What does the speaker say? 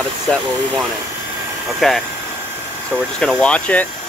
It's set where we want it. Okay, so we're just gonna watch it.